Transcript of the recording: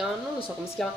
Non lo so come si chiama.